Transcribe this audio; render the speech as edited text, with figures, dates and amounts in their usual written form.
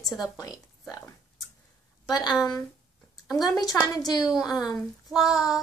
To the point. So, but I'm gonna be trying to do vlogs.